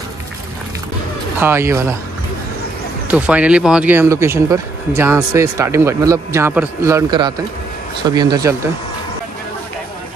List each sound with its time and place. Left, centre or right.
1.4 s speech: centre
3.1 s speech: centre